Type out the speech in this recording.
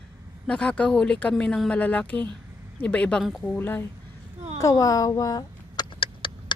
Nakakahuli kami ng malalaki. Iba-ibang kulay. Kawawa.